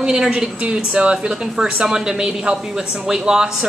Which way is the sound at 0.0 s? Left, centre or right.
Centre.